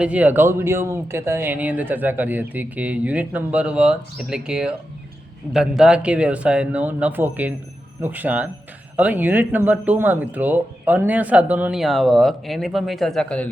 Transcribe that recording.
જે અગાઉ વિડીયો મૂક્યા હતા એની અંદર ચર્ચા કરી હતી કે યુનિટ નંબર 1 એટલે કે ધંધા કે વ્યવસાયનો નફો કે નુકસાન. હવે યુનિટ નંબર 2માં મિત્રો, અન્ય સાધનોની આવક, એની પણ મેં ચર્ચા કરેલી.